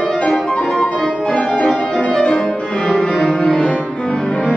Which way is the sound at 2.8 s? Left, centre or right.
Centre.